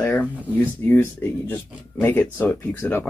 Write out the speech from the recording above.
There, use it, you just make it so it pukes it up.